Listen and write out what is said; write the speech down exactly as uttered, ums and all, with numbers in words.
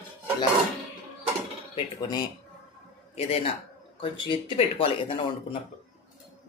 ఇలా పెట్టుకొని ఏదైనా కొంచెం ఎత్తి పెట్టుకోవాలి ఏదైనా వండుకున్నప్పుడు.